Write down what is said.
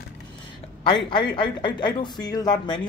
I do feel that many